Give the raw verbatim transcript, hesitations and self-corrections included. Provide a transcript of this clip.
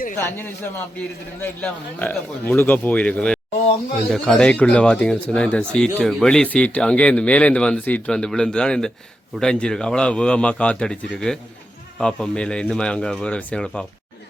அஞ்சு நிமிஷம் அப்படி இருந்திருந்தா எல்லாம் முழுக்க போயிடும். முழுக்க போயிருக்குமே. இந்த கடைக்குள்ளே பார்த்தீங்கன்னு சொன்னால் இந்த சீட்டு, வெளி சீட்டு, அங்கேருந்து மேலேருந்து வந்து சீட்டு வந்து விழுந்து தான் இந்த உடைஞ்சிருக்கு. அவ்வளோ வேகமாக காற்றடிச்சிருக்கு. பார்ப்போம் மேலே இன்னுமே அங்கே வேறு விஷயங்களை பார்ப்போம்.